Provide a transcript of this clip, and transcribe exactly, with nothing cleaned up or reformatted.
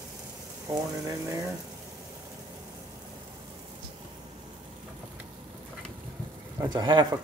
Pouring it in there. That's a half a